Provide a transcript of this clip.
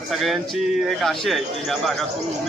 सगळ्यांची एक आशा आहे की ह्या भागातून.